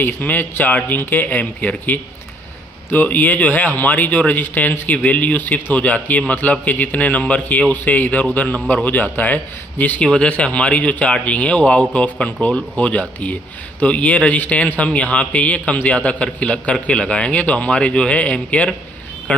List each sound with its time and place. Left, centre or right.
0.0 s speech: left